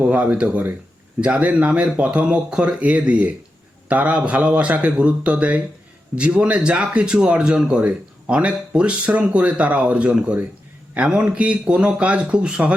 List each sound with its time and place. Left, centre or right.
0.0 s speech: centre